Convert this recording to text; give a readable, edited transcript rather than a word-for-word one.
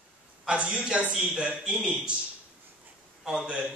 As you can see the image on the